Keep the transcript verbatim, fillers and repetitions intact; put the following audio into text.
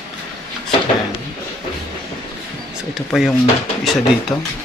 So, ayan. So, ito pa yung isa dito.